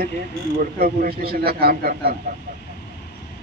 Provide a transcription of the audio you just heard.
Wadkhal police स्टेशनला काम करताना.